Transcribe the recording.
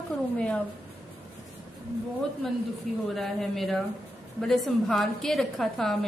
करूं मैं अब, बहुत मन दुखी हो रहा है मेरा। बड़े संभाल के रखा था।